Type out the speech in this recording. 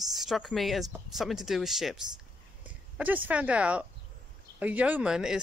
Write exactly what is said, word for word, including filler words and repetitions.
Struck me as something to do with ships. I just found out a yeoman is.